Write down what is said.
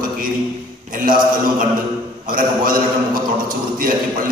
കയറി എല്ലാ സ്ഥലവും കണ്ട് അവരൊക്കെ പോയതിനൊക്കെ മുഖം തുടച്ച് വൃത്തിയാക്കി പള്ളി.